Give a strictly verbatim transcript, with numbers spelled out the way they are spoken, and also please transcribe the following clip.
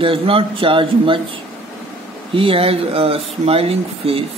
Does not charge much. He has a smiling face.